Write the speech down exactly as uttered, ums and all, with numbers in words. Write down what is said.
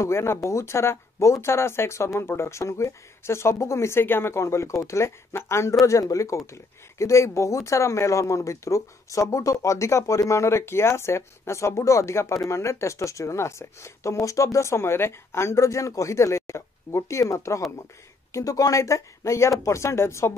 ହୁଏ ନା ବହୁତ ସାରା ବହୁତ ସାରା sex hormone production ହୁଏ। ସେ ସବୁକୁ ମିଶେଇକି ଆମେ କ'ଣ ବୋଲି କହୁଥିଲେ ନା ଆଣ୍ଡ୍ରୋଜେନ୍ ବୋଲି କହୁଥିଲେ। କିନ୍ତୁ ଏଇ ବହୁତ ସାରା ମେଲ୍ ହରମୋନ ଭିତରୁ ସବୁଠୁ ଅଧିକା ପରିମାଣରେ କିଏ ଆସେ ନା ସବୁଠୁ ଅଧିକା ପରିମାଣରେ ଟେଷ୍ଟୋଷ୍ଟିରୋନ୍ ଆସେ। ତ most of the ସମୟରେ ଆଣ୍ଡ୍ରୋଜେନ୍ କହିଦେଲେ ଗୋଟିଏ ମାତ୍ର ହରମୋନ। କିନ୍ତୁ କ'ଣ ହେଇଥାଏ ନା ୟାର ପରସେଣ୍ଟେଜ ସବୁ।